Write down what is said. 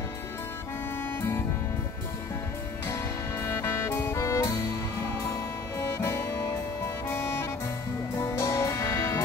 (no speech)